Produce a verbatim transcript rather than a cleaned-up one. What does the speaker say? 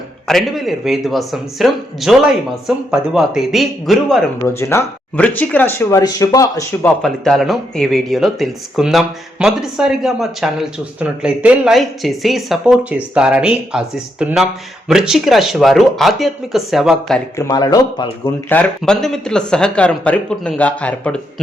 రెండు వేల ఇరవై ఐదవ సంవత్సరం జూలై మాసం పదవ తేదీ గురువారం రోజున వృశ్చిక రాశి వారి శుభ అశుభ ఫలితాలను ఈ వీడియోలో తెలుసుకుందాం. మొదటిసారిగా మా ఛానల్ చూస్తున్నట్లయితే లైక్ చేసి సపోర్ట్ చేస్తారని ఆశిస్తున్నాం. వృశ్చిక రాశి వారు ఆధ్యాత్మిక సేవా కార్యక్రమాలలో పాల్గొంటారు. బంధుమిత్రుల సహకారం పరిపూర్ణంగా ఏర్పడుతుంది.